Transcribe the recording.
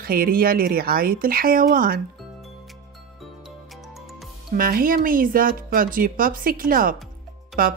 خيرية لرعاية الحيوان. ما هي ميزات Pudgy Pups Club؟